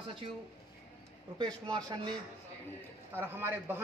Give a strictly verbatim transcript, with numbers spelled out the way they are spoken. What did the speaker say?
सचिव रुपेश कुमार सन्नी और हमारे बहन।